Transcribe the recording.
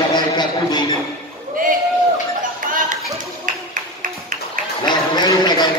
Kay Katubig. Last 20 seconds.